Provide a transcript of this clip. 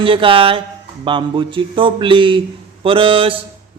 म्हणजे काय? बांबूची टोपली. परस.